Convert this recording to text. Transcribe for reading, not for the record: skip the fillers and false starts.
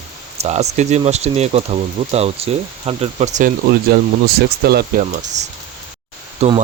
তা আজকে যে মাছটি নিয়ে কথা বলবো তা হচ্ছে 100% original monosex tilapia মাছ। তো।